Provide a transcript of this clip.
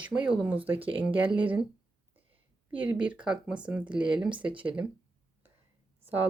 Yolumuzdaki engellerin bir bir kalkmasını dileyelim, seçelim.